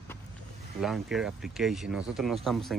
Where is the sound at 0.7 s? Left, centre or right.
Centre.